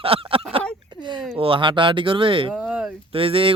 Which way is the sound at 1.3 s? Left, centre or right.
Right.